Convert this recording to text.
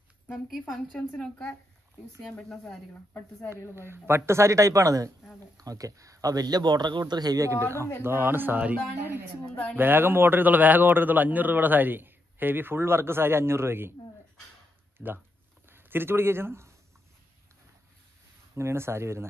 നമുക്ക് ഈ ഫംഗ്ഷൻസിനൊക്കെ യൂസ് ചെയ്യാൻ പറ്റുന്ന സാരികളാണ്, പട്ട് സാരികൾ പോലെ. പട്ട് സാരി ടൈപ്പാണത്. ഓക്കെ, ആ വലിയ ബോർഡറൊക്കെ കൊടുത്തിട്ട് ഹെവി ആക്കിയിട്ടുണ്ട്. ഇതാണ് സാരി. വേഗം ഓർഡർ ചെയ്തോളൂ, വേഗം ഓർഡർ ചെയ്തോളൂ. 500 രൂപയുടെ sari, heavy full work sari 500 രൂപയ്ക്ക്. ഇതാ തിരിച്ചു പിടിക്കുക. ഇങ്ങനെയാണ് സാരി വരുന്നത്.